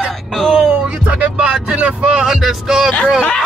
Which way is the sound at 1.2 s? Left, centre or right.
Right.